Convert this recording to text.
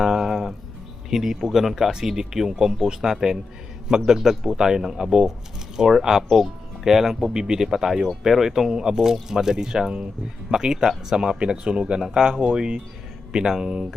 Hindi po ganun ka-acidic yung compost natin, magdagdag po tayo ng abo or apog. Kaya lang po bibili pa tayo. Pero itong abo, madali siyang makita sa mga pinagsunugan ng kahoy,